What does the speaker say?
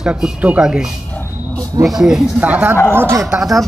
का कुत्तों का गैंग देखिए, तादाद बहुत है, तादाद।